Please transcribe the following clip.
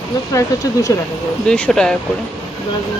Price হচ্ছে 200 টাকা করে। 200 টাকা করে।